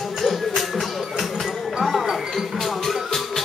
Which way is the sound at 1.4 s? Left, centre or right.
Centre.